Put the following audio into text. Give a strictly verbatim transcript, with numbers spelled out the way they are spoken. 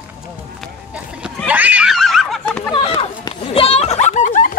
Ya.